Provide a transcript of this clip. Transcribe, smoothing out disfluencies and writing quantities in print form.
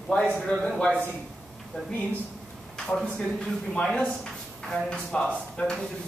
Y is greater than YC. That means for this case it will be minus and it is plus. That means it is